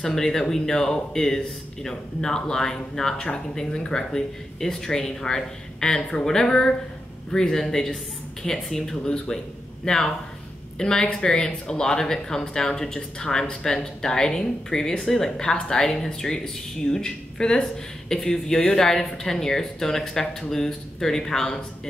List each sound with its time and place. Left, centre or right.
0.0 s speech: centre
9.0 s speech: left